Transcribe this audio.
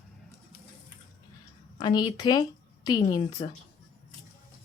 आणि इथे 3 इंच.